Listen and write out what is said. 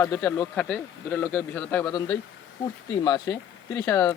দুটা লোক খাটে, দুটা লোকের 20,000 টাকা বেতন দেয়, প্রতি মাসে 30,000।